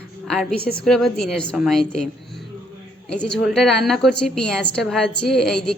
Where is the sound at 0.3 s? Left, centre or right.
Centre.